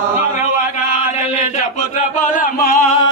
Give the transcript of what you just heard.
పుత్ర.